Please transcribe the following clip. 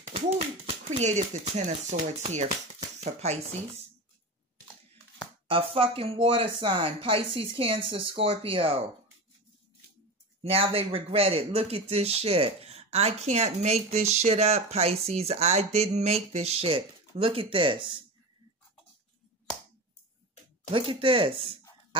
Who created the Ten of Swords here for Pisces? A fucking water sign. Pisces, Cancer, Scorpio. Now they regret it. Look at this shit. I can't make this shit up, Pisces. I didn't make this shit. Look at this. Look at this.